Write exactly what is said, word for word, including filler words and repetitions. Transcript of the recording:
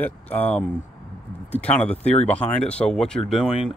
Um, kind of the theory behind it. So what you're doing.